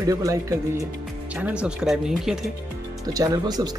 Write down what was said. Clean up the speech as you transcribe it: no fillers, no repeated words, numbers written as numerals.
Video को like कर दीजिए, चैनल सब्सक्राइब नहीं किए थे तो चैनल को सब्सक्राइब।